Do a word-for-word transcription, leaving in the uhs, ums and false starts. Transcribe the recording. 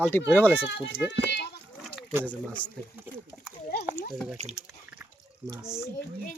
বালতি ভরে ফেলেছে ফুটবে। এই যে মাছ, এই যে দেখেন মাছ।